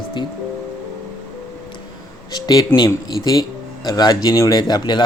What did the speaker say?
State name, इथे राज्य निवडायचं आपल्याला.